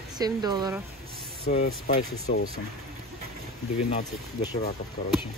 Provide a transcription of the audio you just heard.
7 долларов. С spicy соусом. 12 дошираков, короче.